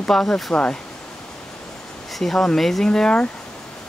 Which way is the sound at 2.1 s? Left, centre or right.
Centre.